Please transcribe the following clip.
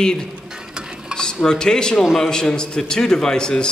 Rotational motions to two devices.